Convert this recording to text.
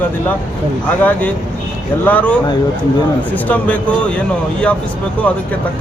ಆಗೋದಿಲ್ಲ. ಹಾಗಾಗಿ ಎಲ್ಲರೂ ಸಿಸ್ಟಮ್ ಬೇಕು, ಏನು ಇ ಆಫೀಸ್ ಬೇಕು, ಅದಕ್ಕೆ ತಕ್ಕ.